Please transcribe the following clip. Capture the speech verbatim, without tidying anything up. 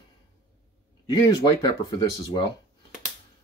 You can use white pepper for this as well.